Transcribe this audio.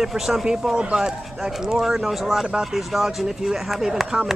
For some people, but like Laura knows a lot about these dogs, and if you have even common